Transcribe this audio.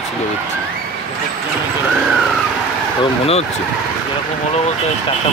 ছিল দেখছি। ওরকম মনে হচ্ছে। যেরকম হলো বলতে 4টা।